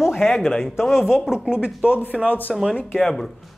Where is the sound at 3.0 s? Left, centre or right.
Centre.